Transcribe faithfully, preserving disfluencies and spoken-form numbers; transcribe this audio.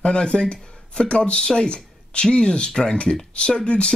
And I think, for God's sake, Jesus drank it. So did